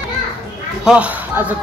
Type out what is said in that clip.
आजको।